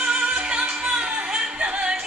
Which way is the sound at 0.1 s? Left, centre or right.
Right.